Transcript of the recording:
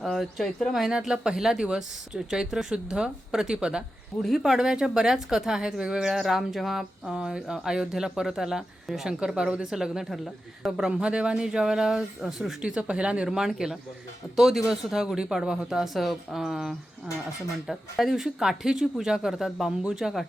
चैत्र महिन्यातला पहिला दिवस, चैत्र शुद्ध प्रतिपदा. गुढीपाडव्याच्या बऱ्याच कथा आहेत वेगवेगळ्या. राम जेव्हा अयोध्येला परत आला, शंकर पार्वतीचं लग्न ठरलं, ब्रह्मदेवानी ज्यावेळेला सृष्टीचं पहिला निर्माण केलं, तो दिवससुद्धा गुढीपाडवा होता असं म्हणतात. त्या दिवशी काठीची पूजा करतात, बांबूच्या काठी.